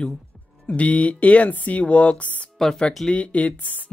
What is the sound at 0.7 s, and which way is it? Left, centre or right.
Speech, left.